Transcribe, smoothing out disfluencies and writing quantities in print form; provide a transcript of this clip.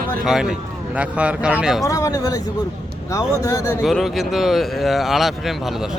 খাওয়ায়নি, না খাওয়ার কারণে গরু কিন্তু আড়া ফ্রেম ভালো দর্শক।